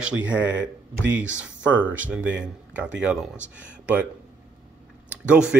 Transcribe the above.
Actually had these first and then got the other ones. But go figure.